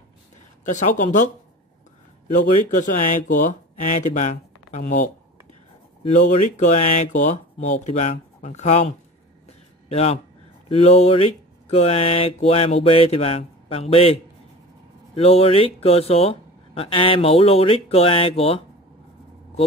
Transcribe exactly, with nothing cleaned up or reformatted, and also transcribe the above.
Có sáu công thức. Logarit cơ số a của a thì bằng bằng một. Logarit cơ a của một thì bằng bằng không. Được không? Logarit cơ a của a mũ b thì bằng bằng b. Logarit cơ số à, a mũ logarit cơ a của của.